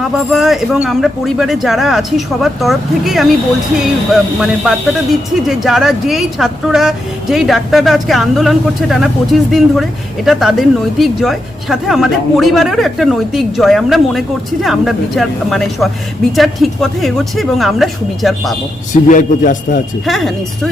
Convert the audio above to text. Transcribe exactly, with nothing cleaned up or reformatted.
মা বাবা এবং আমরা পরিবারে যারা আছি সবার তরফ থেকেই আমি বলছি, এই আহ, মানে বার্তাটা দিচ্ছি যে যারা যেই ছাত্ররা, যেই ডাক্তাররা আজকে আন্দোলন করছে টানা পঁচিশ দিন ধরে, এটা তাদের নৈতিক জয়, সাথে আমাদের পরিবারেরও একটা নৈতিক জয়। আমরা মনে করছি যে আমরা বিচার মানে স- বিচার ঠিক পথে এগোচ্ছে এবং আমরা সুবিচার পাবো। সিবিআই প্রতি আস্থা আছে? হ্যাঁ হ্যাঁ নিশ্চয়ই।